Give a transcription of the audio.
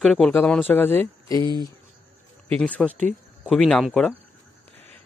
করে কলকাতা মানুষের কাছে এই পিকনিক স্পটটি খুবই নাম করা।